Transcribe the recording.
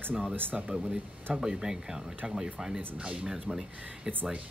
And all this stuff, but when they talk about your bank account or talk about your finances and how you manage money, it's like